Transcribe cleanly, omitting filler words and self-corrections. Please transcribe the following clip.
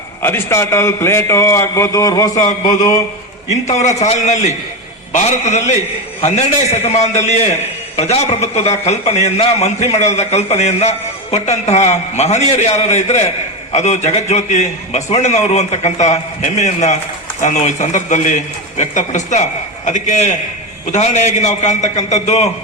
Aristotle, Plato ಆಗ್ಬೋದು, ರೋಸೋ ಆಗ್ಬೋದು, ಇಂಥವರ ಸಾಲಿನಲ್ಲಿ ಭಾರತದಲ್ಲಿ 12ನೇ ಶತಮಾನದಲ್ಲಿಯೇ ಪ್ರಜಾಪ್ರಭುತ್ವದ ಕಲ್ಪನೆಯನ್ನ, ಮಂತ್ರಿಮಂಡಲದ ಕಲ್ಪನೆಯನ್ನ ಕೊಟ್ಟಂತಹ ಮಹನೀಯರು ಯಾರು ಇದ್ರೆ ಅದು ಜಗಜ್ಯೋತಿ ಬಸವಣ್ಣನವರು ಅಂತಕ್ಕಂಥ ಹೆಮ್ಮೆಯನ್ನ ನಾನು ಈ ಸಂದರ್ಭದಲ್ಲಿ ವ್ಯಕ್ತಪಡಿಸ್ತಾ, ಅದಕ್ಕೆ ಉದಾಹರಣೆಯಾಗಿ ನಾವು ಕಾಣ್ತಕ್ಕಂಥದ್ದು.